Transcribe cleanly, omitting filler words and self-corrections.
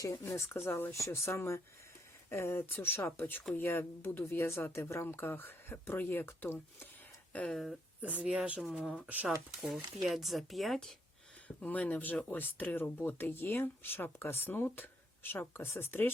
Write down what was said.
Не сказала, що саме цю шапочку я буду в'язати в рамках проєкту "Зв'яжемо шапку 5 за 5". У мене вже ось три роботи є: шапка снуд, шапка сестричка.